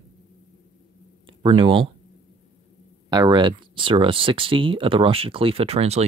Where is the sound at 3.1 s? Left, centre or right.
Centre.